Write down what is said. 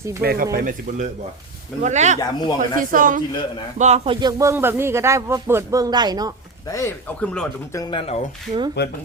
แม่เข้าไปแม่สิบ่เลอะบ่มัน หมดแล้ว เป็นยาม่วงอะนะ ข่อยสิส่อง เสื้อมันสิเลอะนะ บ่ข่อยอยากเบิ่งแบบนี้ก็ได้เพราะว่าเปิดเบิ่งได้เนาะ ได้เอาขึ้นมาโหลดผมจังนั่นเอา หือ เปิดเบิ่ง